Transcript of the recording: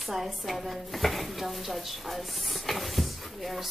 Size 7. Don't judge us because we are.